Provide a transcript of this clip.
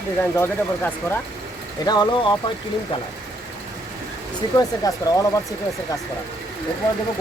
Design, জর্জেটের উপর কাজ করা। এটা হলো off white cream colour, সিকোয়েন্সের কাজ করা, অল ওভার সিকোয়েন্সের কাজ করা। এরপর দেবো।